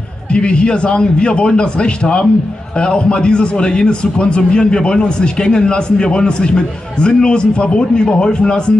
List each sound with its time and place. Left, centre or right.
0.3 s a man's voice: left